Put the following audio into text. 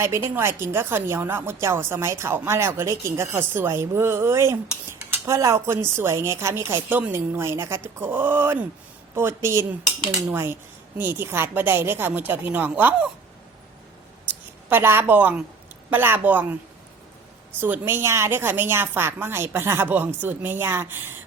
เป็นเด็กน้อยกินกับข้าวเหนียวเนาะหมู่เจ้า สมัยเฒ่ามาแล้วก็เลยกินกับข้าวสวยเว้ย เพราะเราคนสวยไงคะ มีไข่ต้มหนึ่งหน่วยนะคะ ทุกคน โปรตีนหนึ่งหน่วย นี่ที่ขาดบ่ได้เลยค่ะหมู่เจ้าพี่น้อง ว้าว ปลาร้าบอง ปลาร้าบอง สูตรแม่ย่าเด้อค่ะ แม่ย่าฝากมาให้ ปลาร้าบองสูตรแม่ย่า